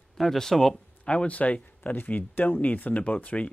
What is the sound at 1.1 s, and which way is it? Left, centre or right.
Speech, left.